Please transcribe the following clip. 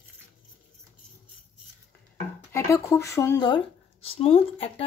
একটা খুব সুন্দর স্মুথ একটা।